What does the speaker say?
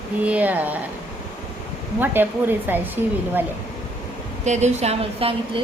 ही मोठ्या पोरीचा आहे शिविलवाल्या. त्या दिवशी आम्हाला सांगितले.